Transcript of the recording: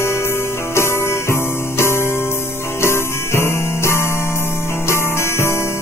(no speech)